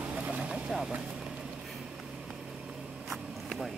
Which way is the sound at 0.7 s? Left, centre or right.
Centre.